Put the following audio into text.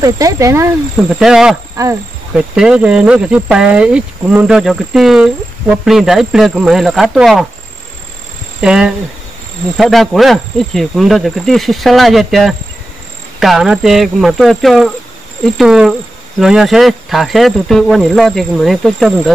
Pem teb pem na. Pem teb os. Pem teb ces neb kav tsij pais, kuv mus nrog cov kwv tij ua plig nrad ib pliag kuv mam li lawv qab tuaj. Es txhob dag kuv na, ib chim kuv mus nrog cov kwv tij sib sab laj yog tias kam no ces kuv mam tuaj coj ib tug los yog seb tham seb tus twg ua niam loj ces kuv mam li tuaj coj tus ntawd.